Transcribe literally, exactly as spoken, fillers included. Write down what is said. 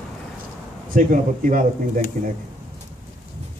Szép jó napot kívánok mindenkinek!